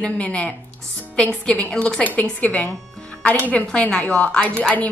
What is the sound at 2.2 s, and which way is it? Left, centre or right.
A woman's voice, left.